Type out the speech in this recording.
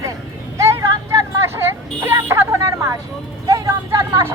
এই রমজান মাসে সিয়াম সাধনার মাস, এই রমজান মাসে।